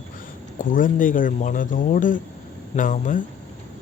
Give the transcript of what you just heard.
குழந்தைகள் மனதோடு நாம்.